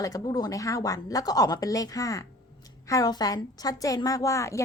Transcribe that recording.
อะไรกับลูกดวงใน 5 วัน แล้วก็ออกมาเป็นเลข 5 Hierophant ชัดเจนมากว่า